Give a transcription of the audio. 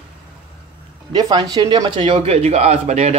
Dia function dia macam yogurt juga ah, sebab dia ada